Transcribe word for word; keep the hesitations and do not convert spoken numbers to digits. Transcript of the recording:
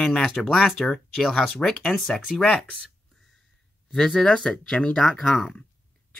Grandmaster Blaster, Jailhouse Rick, and Sexy Rex. Visit us at gemmy dot com.